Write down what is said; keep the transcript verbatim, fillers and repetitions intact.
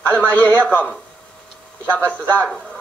Alle mal hierher kommen. Ich habe was zu sagen.